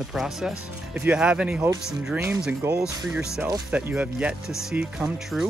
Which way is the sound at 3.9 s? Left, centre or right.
Centre.